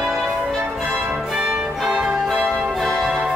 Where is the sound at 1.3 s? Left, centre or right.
Right.